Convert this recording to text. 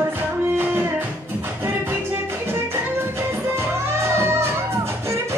तेरे पीछे पीछे चलूं जैसे।